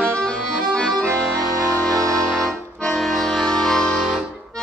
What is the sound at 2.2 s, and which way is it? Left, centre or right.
Accordion, centre.